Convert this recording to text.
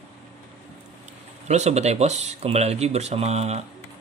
Halo Sobat iPos, kembali lagi bersama